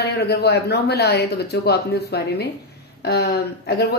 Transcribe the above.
रहे हैं और अगर वो एबनॉर्मल आ रहे हैं तो बच्चों को आपने उस बारे में अगर वो